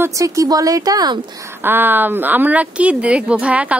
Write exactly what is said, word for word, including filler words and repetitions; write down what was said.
হচ্ছে কি বলে এটা, আমরা কি দেখবো ভাইয়া?